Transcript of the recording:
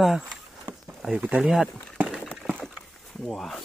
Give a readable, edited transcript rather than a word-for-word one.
Ayo kita lihat. Wah.